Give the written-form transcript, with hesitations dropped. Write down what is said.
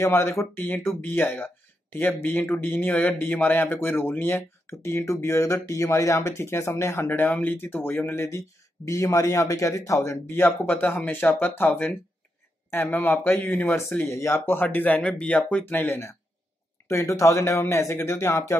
हमारा देखो T into B आएगा, ठीक है, B into D नहीं होएगा, डी हमारा यहाँ पे कोई रोल नहीं है, तो T into B होएगा। तो टी हमारी यहाँ पे थिकनेस हमने 100 mm ली थी तो वही हमने ले दी। बी हमारी यहाँ पे क्या थी 1000, बी आपको पता है हमेशा आपका 1000 mm आपका यूनिवर्सली है, ये आपको हर डिजाइन में बी आपको इतना ही लेना है। तो इंटू 1000 mm हमने ऐसे कर दिया, तो यहाँ पे।